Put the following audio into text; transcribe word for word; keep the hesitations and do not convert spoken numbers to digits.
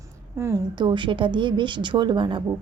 হুম, তো সেটা দিয়ে বেশ ঝোল বানাবো।